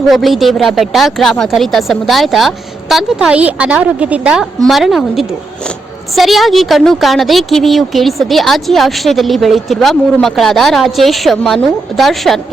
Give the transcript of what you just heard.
ಹೋಬಳಿ ದೇವರ ಬೆಟ್ಟ ಗ್ರಾಮ ದಲಿತ ಸಮುದಾಯದ ತಂದೆ ತಾಯಿ ಅನಾರೋಗ್ಯದಿಂದ ಮರಣ ಹೊಂದಿದ್ದು, ಸರಿಯಾಗಿ ಕಣ್ಣು ಕಾಣದೆ ಕಿವಿಯು ಕೇಳಿಸದೆ ಅಜ್ಜಿ ಆಶ್ರಯದಲ್ಲಿ ಬೆಳೆಯುತ್ತಿರುವ ಮೂರು ಮಕ್ಕಳಾದ ರಾಜೇಶ್, ಮನು, ದರ್ಶನ್.